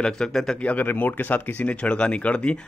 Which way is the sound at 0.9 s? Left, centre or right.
Left.